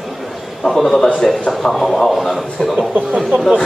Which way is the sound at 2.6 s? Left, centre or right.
Left.